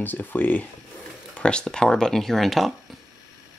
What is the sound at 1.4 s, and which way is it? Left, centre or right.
Speech, centre.